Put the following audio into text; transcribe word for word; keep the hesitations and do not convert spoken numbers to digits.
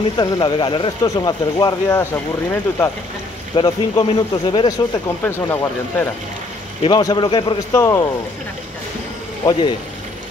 Bonitas de navegar, el resto son hacer guardias, aburrimiento y tal. Pero cinco minutos de ver eso te compensa una guardia entera. Y vamos a ver lo que hay, porque esto... Oye,